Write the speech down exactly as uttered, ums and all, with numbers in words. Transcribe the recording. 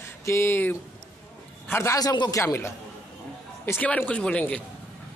कि हड़ताल से हमको क्या मिला, इसके बारे में कुछ बोलेंगे?